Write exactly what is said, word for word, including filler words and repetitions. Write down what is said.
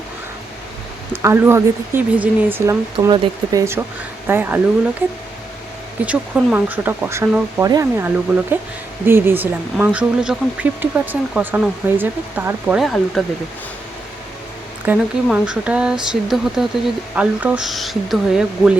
আলু আগে থেকেই ভেজে নিয়েছিলাম, তোমরা দেখতে পেয়েছো। তাই আলুগুলোকে কিছুক্ষণ মাংসটা কষানোর পরে আমি আলুগুলোকে দিয়ে দিয়েছিলাম। মাংসগুলো যখন ফিফটি পারসেন্ট কষানো হয়ে যাবে তারপরে আলুটা দেবে, কেন কি মাংসটা সিদ্ধ হতে হতে যদি আলুটাও সিদ্ধ হয়ে গলে।